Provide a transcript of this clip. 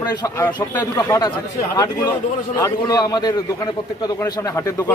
সপ্তাহে দুটো হাট আছে, হাটগুলো আমাদের দোকানে, প্রত্যেকটা দোকানের সামনে হাটের দোকান।